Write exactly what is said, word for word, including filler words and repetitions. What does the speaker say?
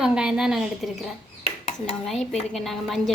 வெங்காயம் தான் நான் எடுத்திருக்கிறேன், சின்ன வெங்காயம். இப்போ இதுக்கு நாங்கள் மஞ்சள்.